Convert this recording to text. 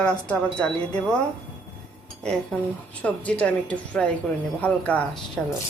আঁচটা আবার জ্বালিয়ে দেব। এখন সবজিটা আমি একটু ফ্রাই করে নেব হালকা শ্যালো।